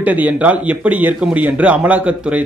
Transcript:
என்றால் எப்படி ஏற்க முடியும் என்று அமலாக்கத்துறை.